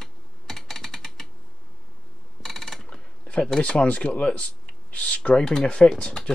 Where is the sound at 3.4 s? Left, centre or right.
Centre.